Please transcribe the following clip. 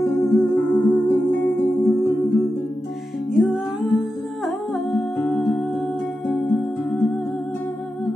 You are love.